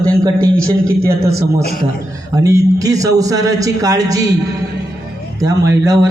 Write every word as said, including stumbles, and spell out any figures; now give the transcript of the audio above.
त्यांका टेन्शन किती आता समजता. आणि इतकी संसाराची काळजी त्या महिलावर.